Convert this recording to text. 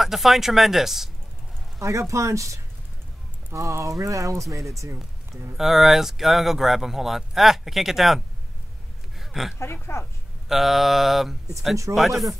Define tremendous. I got punched. Oh, really? I almost made it too. Damn it. All right, I'm going to go grab him. Hold on. I can't get down. How do you crouch? It's controlled by